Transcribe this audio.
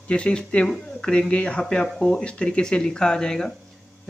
जैसे इस पे करेंगे यहाँ पे आपको इस तरीके से लिखा आ जाएगा।